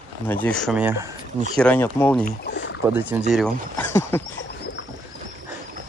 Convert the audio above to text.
Надеюсь, что меня не херанет молнией под этим деревом.